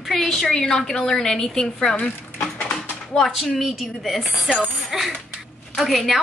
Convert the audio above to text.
Pretty sure you're not gonna learn anything from watching me do this, so. Okay, now.